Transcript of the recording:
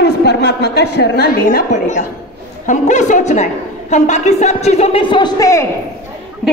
उस परमात्मा का शरणा लेना पड़ेगा। हमको सोचना है, हम बाकी सब चीजों में सोचते हैं।